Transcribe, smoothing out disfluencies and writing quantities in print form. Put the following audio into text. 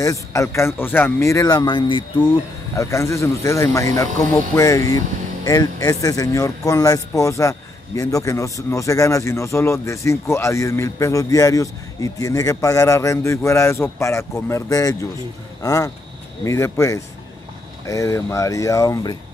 O sea, mire la magnitud, alcáncense ustedes a imaginar cómo puede vivir este señor con la esposa, viendo que no se gana sino solo de 5 a 10 mil pesos diarios y tiene que pagar arrendo y fuera de eso para comer de ellos. ¿Ah? Mire pues, de María, hombre.